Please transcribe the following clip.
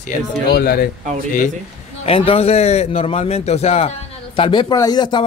100 dólares. Ahorita sí. Entonces, normalmente, o sea, tal vez para la ida estaba.